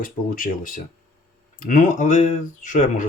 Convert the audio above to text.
Ось получилося. Ну, але що я можу